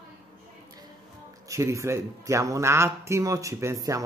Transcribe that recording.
Ci riflettiamo un attimo, ci pensiamo.